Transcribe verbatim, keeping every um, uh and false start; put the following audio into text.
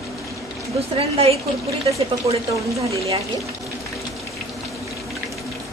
दुसऱ्यांदाही कुरकुरीत असे पकोडे तळून झालेले आहेत.